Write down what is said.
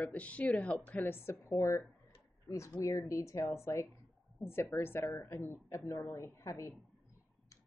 Of the shoe to help kind of support these weird details like zippers that are abnormally heavy.